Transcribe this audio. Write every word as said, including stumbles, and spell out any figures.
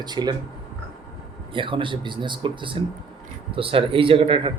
ছিলেন, এখন এসে বিজনেস করতেছেন। তো স্যার, এই জায়গাটা একটা।